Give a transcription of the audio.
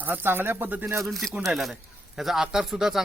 हा चांगल्या पद्धतीने अजून टिकून राहिलेला आहे. ह्याचा आकार सुद्धा चांगला.